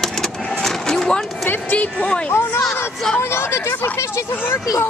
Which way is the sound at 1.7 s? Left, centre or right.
Left.